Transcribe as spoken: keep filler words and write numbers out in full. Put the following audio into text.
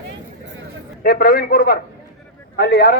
ಏ ಪ್ರವೀಣ್ ಕುರ್ಬರ್, ಅಲ್ಲಿ ಯಾರ.